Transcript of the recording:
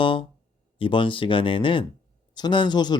이번 시간에는 순환소수.